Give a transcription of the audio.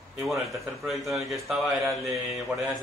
Y bueno, el tercer proyecto en el que estaba era el de Guardianes.